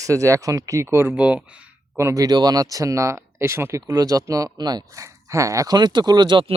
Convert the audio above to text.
যে এখন কি করব, কোনো ভিডিও বানাচ্ছেন না, এই সময় কি কুলোর যত্ন নয়? হ্যাঁ, এখনই তো কুলোর যত্ন।